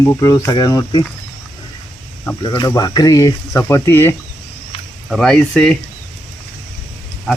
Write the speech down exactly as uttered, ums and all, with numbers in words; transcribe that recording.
लिंबू पिळू सगळ्यांवरती. आपल्याकडं भाकरी आहे, चपाती आहे, राईस आहे.